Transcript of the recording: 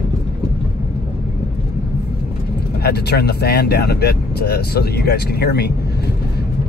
I've had to turn the fan down a bit so that you guys can hear me.